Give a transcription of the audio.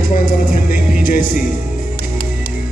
Plans on attending PJC.